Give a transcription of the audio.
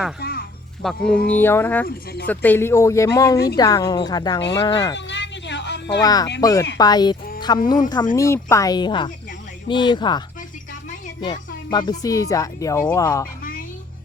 บักงูเงี้ยวนะคะ สเตอริโอยายม่องนี่ดังค่ะดังมาก เพราะว่าเปิดไปทำนู่นทำนี่ไปค่ะ นี่ค่ะ เนี่ยบาร์บีซี่จะเดี๋ยว